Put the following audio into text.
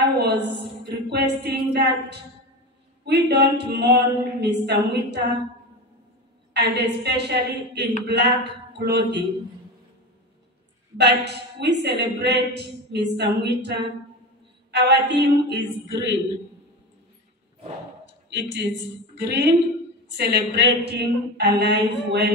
I was requesting that we don't mourn Mr. Mwita, and especially in black clothing, but we celebrate Mr. Mwita. Our theme is green. It is green, celebrating a life well.